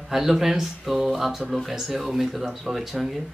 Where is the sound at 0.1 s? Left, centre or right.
Centre.